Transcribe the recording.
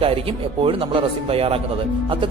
ആയിരിക്കും എപ്പോഴും നമ്മൾ റെസ്യൂം തയ്യാറാക്കുന്നത്. അത്തരത്തിൽ.